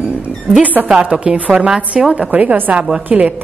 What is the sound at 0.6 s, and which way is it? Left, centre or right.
Speech, right.